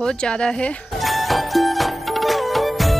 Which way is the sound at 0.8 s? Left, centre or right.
Centre.